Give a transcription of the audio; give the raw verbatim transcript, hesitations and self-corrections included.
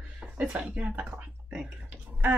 It's fine. You can have that cloth. Thank you.